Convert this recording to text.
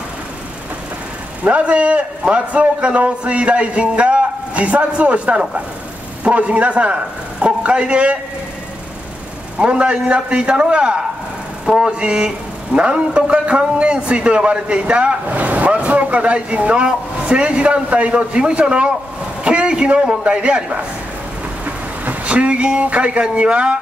なぜ松岡農水大臣が自殺をしたのか。当時皆さん国会で問題になっていたのが、当時なんとか還元水と呼ばれていた松岡大臣の政治団体の事務所の経費の問題であります。衆議院会館には。